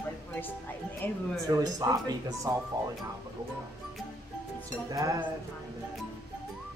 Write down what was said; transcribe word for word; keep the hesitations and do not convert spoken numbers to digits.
My first time ever. It's really sloppy because it's all falling out, but oh well. So that, and then.